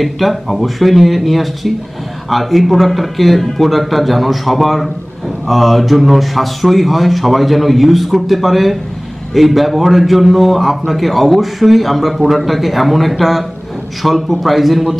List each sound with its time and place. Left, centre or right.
0.0 s a man's voice: centre